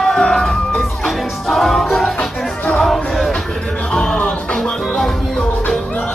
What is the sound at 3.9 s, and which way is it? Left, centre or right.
Music, centre.